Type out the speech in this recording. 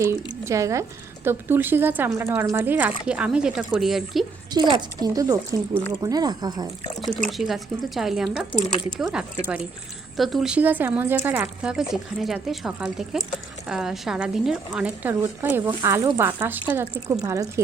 সেই জায়গায়। তো তুলসী গাছ আমরা নর্মালি রাখি, আমি যেটা করি আর কি, তুলসী গাছ কিন্তু দক্ষিণ পূর্ব কোণে রাখা হয়। কিছু তুলসী গাছ কিন্তু চাইলে আমরা পূর্ব দিকেও রাখতে পারি। তো তুলসী গাছ এমন জায়গায় রাখতে হবে যেখানে যাতে সকাল থেকে সারাদিনের অনেকটা রোদ পায় এবং আলো বাতাসটা যাতে খুব ভালো।